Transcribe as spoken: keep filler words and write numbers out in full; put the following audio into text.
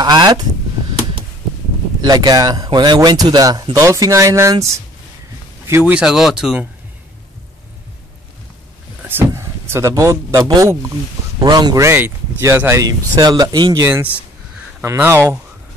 Ad like uh, when I went to the Dolphin Islands a few weeks ago too. So, so the boat the boat run great. Just I sell the engines, and now.